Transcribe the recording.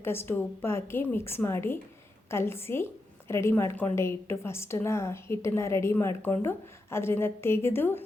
ಅಷ್ಟು ಉಪ್ಪು ಹಾಕಿ ಮಿಕ್ಸ್ ಮಾಡಿ ಕಲಸಿ ರೆಡಿ ಮಾಡಿಕೊಂಡೆ ಹಿಟ್ಟು. ಫಸ್ಟನ್ನ ಹಿಟ್ಟನ್ನು ರೆಡಿ ಮಾಡಿಕೊಂಡು ಅದರಿಂದ ತೆಗೆದು.